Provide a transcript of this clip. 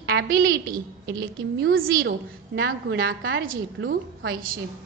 Ability એટલે કે mu ઝીરોના ગુણાકાર જેટલું હોય છે.